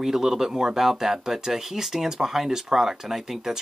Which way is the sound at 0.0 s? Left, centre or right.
Centre.